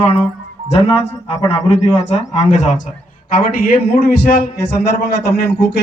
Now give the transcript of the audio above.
जन्नाच आपण अभिवृद्धि वाचा, आंग जावाचा। కాబట్టి ये మూడు విషయాలు ये సందర్భంగా तमनेन कूके।